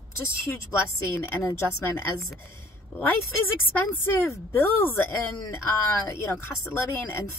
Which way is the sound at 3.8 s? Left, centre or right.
Left.